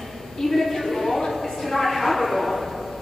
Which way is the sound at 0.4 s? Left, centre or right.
Centre.